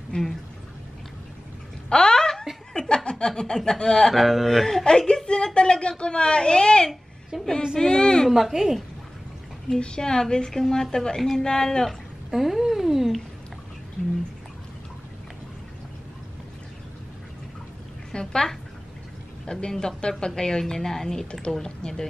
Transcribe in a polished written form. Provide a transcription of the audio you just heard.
Mm. Ah! Ay, gusto na talagang kumain. Siyempre, gusto niya nang lumaki. Ay siya, bilis kang mataba niya lalo. Mm. So pa? Sabi ng doktor, pag ayaw niya na, ano, itutulak niya daw.